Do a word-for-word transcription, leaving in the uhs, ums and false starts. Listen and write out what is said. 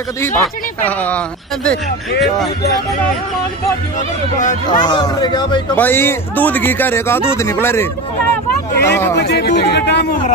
हाँ। भाई दूध की करेगा, दूध नहीं पिला रे। एक बजे दूध का टाइम हो।